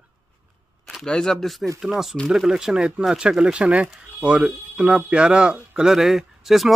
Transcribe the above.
Guys आप देख सकते हैं इतना सुंदर कलेक्शन है, इतना अच्छा कलेक्शन है और इतना प्यारा कलर है। सो इसमें।